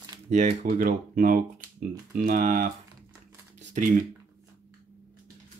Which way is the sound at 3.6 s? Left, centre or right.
Right.